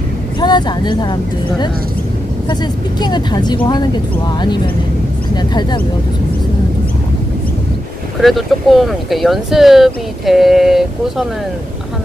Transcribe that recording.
편하지 않은 사람들은 사실 speaking을 다지고 하는 게 좋아? 아니면은 그냥 달달 외워도 점수는 좀 나와? 그래도 조금 이렇게 연습이 되고서는 하는.